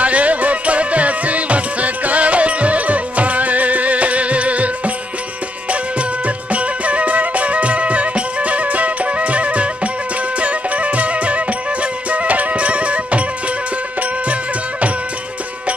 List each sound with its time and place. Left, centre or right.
0.0 s music: right
14.2 s music: right